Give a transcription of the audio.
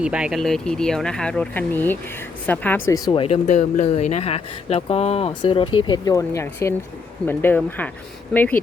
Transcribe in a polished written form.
ใบกันเลยทีเดียวนะคะ รถคันนี้สภาพสวยๆ เดิมๆเลยนะคะ แล้วก็ซื้อรถที่เพชรยนต์อย่างเช่นเหมือนเดิมค่ะ ไม่ผิด